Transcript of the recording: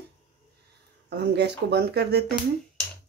अब हम गैस को बंद कर देते हैं।